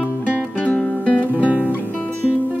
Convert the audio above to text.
(no speech)